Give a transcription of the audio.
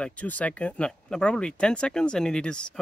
Like 2 seconds, no, probably 10 seconds, and it is